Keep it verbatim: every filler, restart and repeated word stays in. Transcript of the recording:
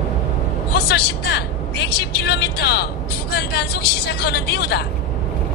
헛설 식당 백십 킬로미터 구간 단속 시작하는 디우다.